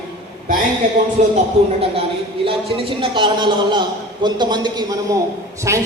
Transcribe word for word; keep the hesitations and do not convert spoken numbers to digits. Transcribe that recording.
Bank అకౌంట్స్లో తప్పు ఉండటం కానీ, ఇలా చిన్న చిన్న కారణాల వల్ల కొంతమందికి మనము శాంక్షన్.